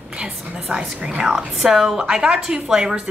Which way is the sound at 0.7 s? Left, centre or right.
Right.